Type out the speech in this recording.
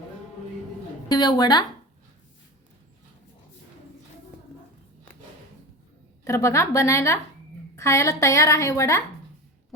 घेऊया वडा. तर बघा, बनायला खायला तयार आहे वडा.